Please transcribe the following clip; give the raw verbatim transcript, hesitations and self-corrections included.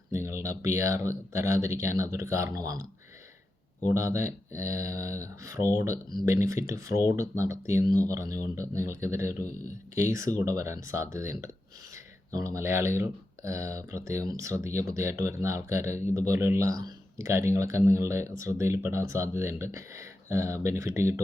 നിങ്ങളുടെ P R തരാതിരിക്കാൻ അതൊരു കാരണമാണ്. കൂടാതെ fraud, benefit fraud നടത്തിയെന്ന് പറഞ്ഞുകൊണ്ട് നിങ്ങൾക്കെതിരെ ഒരു കേസ് കൂടെ വരാൻ സാധ്യതയുണ്ട്. നമ്മൾ മലയാളികൾ പ്രത്യേകം ശ്രദ്ധിക്കുക. പുതിയതായിട്ട് വരുന്ന ആൾക്കാർ ഇതുപോലെയുള്ള കാര്യങ്ങളൊക്കെ നിങ്ങളുടെ ശ്രദ്ധയിൽപ്പെടാൻ സാധ്യതയുണ്ട്. ബെനിഫിറ്റ് കിട്ടുമോ?